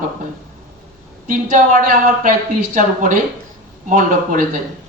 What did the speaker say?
হয়। 3টা ওয়ার্ডে আমার প্রায় 30টার উপরে মণ্ডপ পড়ে যায়।